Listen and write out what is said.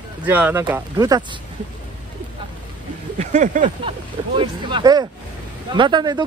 じゃあなんかグータッチ。応援してます。またね、どっ